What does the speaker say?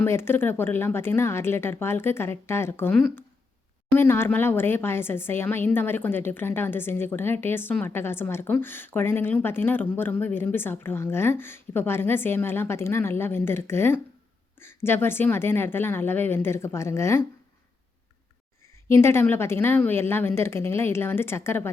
நம்ம எடுத்துருக்கிற பொருள்லாம் பார்த்திங்கன்னா 1/2 லிட்டர் பாலுக்கு கரெக்டாக இருக்கும். நார்மலாக ஒரே பாயசம் செய்யாமல் இந்த மாதிரி கொஞ்சம் டிஃப்ரெண்ட்டாக வந்து செஞ்சு கொடுங்க. டேஸ்ட்டும் அட்டகாசமாக இருக்கும். குழந்தைங்களும் பார்த்திங்கன்னா ரொம்ப ரொம்ப விரும்பி சாப்பிடுவாங்க. இப்போ பாருங்கள், சேமியாலாம் பார்த்திங்கன்னா நல்லா வெந்திருக்கு. ஜவ்வரிசியும் அதே நேரத்தில் நல்லாவே வெந்திருக்கு பாருங்கள். இந்த டைமில் பார்த்திங்கன்னா எல்லாம் வெந்திருக்கு இல்லைங்களா. இதில் வந்து சர்க்கரை.